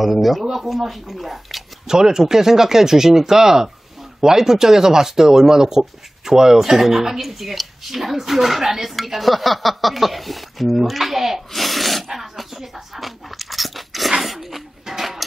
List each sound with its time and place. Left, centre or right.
0.0 s speech: centre
1.9 s speech: centre
11.5 s a sound: centre